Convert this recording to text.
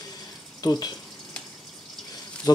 Тут.